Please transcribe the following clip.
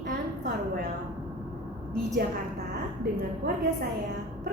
And Farewell. Di Jakarta dengan keluarga saya.